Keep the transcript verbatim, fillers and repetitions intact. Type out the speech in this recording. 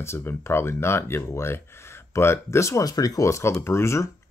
And probably not give away. But this one's pretty cool. It's called the Bruiser.